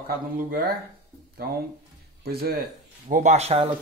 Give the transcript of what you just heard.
Colocado no lugar. Então, pois é, vou baixar ela.